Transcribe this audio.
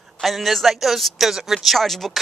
And then there's like those rechargeable.